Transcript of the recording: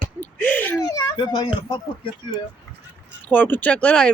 Köpeğin yanı pat pat getiriyor ya. Korkutacaklar hayvan.